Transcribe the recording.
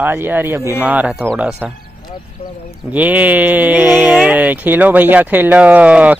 आज यार ये बीमार है थोड़ा सा। ये खेलो भैया खेलो।